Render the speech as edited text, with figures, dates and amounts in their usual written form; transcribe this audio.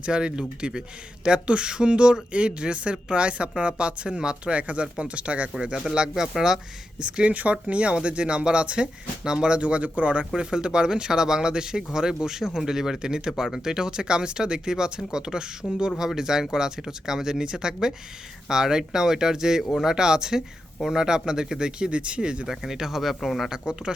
Luxury look দিবে। তো এত সুন্দর এই ড্রেসের প্রাইস আপনারা পাচ্ছেন মাত্র 1050 টাকা করে। যাদের লাগবে আপনারা স্ক্রিনশট নিয়ে আমাদের যে নাম্বার আছে নাম্বারে যোগাযোগ করে অর্ডার করে ফেলতে পারবেন। সারা বাংলাদেশে ঘরে বসে হোম ডেলিভারিতে নিতে পারবেন। তো এটা হচ্ছে কামিজটা, দেখতেই পাচ্ছেন কতটা সুন্দরভাবে ডিজাইন করা আছে। এটা হচ্ছে কামিজের নিচে থাকবে। আর রাইট now এটার যে ওড়নাটা আছে, ওড়নাটা আপনাদেরকে দেখিয়ে দিচ্ছি। এই যে দেখেন, এটা হবে আপনার ওড়নাটা কতটা।